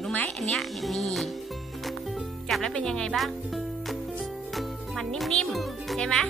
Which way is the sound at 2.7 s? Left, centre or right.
Centre.